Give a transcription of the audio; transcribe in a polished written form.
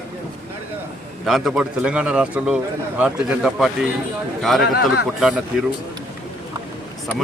దాంతోపాటు తెలంగాణ రాష్ట్రంలో భారతీయ జనతా పార్టీ కార్యకర్తలు కొట్లాడిన తీరు.